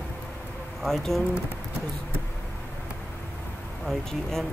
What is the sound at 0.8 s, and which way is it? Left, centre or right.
Speech, centre.